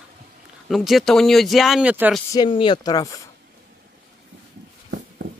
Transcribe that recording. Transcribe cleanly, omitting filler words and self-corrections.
Ну, где-то у нее диаметр 7 метров.